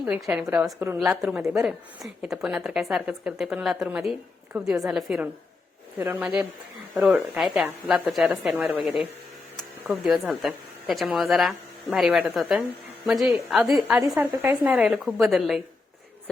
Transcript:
रिक्षाने प्रवास करून लातूरमध्ये. बरं, इथं पुण्यात तर काय सारखंच करते, पण लातूरमध्ये खूप दिवस झालं फिरून फिरून, म्हणजे रोड काय त्या लातूरच्या रस्त्यांवर वगैरे खूप दिवस झालं, त्याच्यामुळं जरा भारी वाटत होतं. म्हणजे आधीसारखं काहीच नाही राहिलं, खूप बदललंय.